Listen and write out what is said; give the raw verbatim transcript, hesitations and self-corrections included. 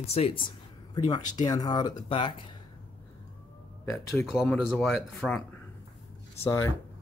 You can see it's pretty much down hard at the back, about two kilometers away at the front. So.